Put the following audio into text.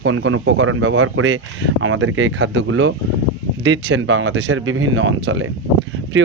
কোন কোন উপকরণ ব্যবহার করে আমাদেরকে এই খাদ্যগুলো দিচ্ছেন বাংলাদেশের বিভিন্ন অঞ্চলে। প্রিয়।